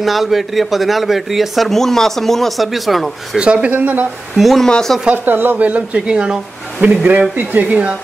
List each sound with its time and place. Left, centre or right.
0.0 s a man's voice: centre
3.3 s speech: centre
4.4 s a man's voice: centre
4.6 s speech: centre
5.1 s speech: right
5.6 s speech: right
5.9 s speech: centre
6.8 s speech: right